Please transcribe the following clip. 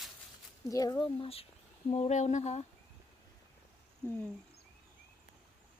Yellow mush morel นะคะ